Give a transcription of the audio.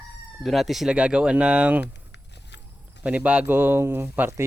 Doon natin sila gagawa ng panibagong parte.